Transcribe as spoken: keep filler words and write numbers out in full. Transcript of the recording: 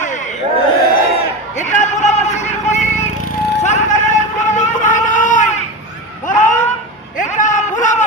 এটা ভোলাবাসীর প্রতি সরকারের কোনো অনুগ্রহ নয়, বরং এটা।